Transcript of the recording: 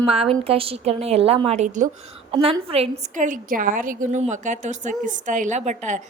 ಮಾವಿನಕಾಯಿ ಶಿಕರಣೆ ಎಲ್ಲ ಮಾಡಿದ್ಲು. ನನ್ನ ಫ್ರೆಂಡ್ಸ್ಗಳಿಗೆ ಯಾರಿಗೂ ಮುಖ ತೋರ್ಸೋಕೆ ಇಷ್ಟ ಇಲ್ಲ, ಬಟ್.